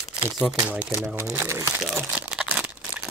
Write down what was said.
It's looking like it now anyways, so.